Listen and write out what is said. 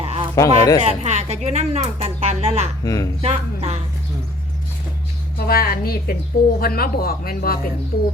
เอา ฟังเอาเด้อ 85ก็อยู่น้ำน้องตันตันแล้วล่ะ อืม เนาะตา เพราะว่าอันนี้เป็นปูเพิ่นมาบอกแม่นบ่เป็นปู